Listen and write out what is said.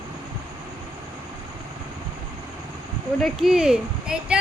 ওটা কি? এটা।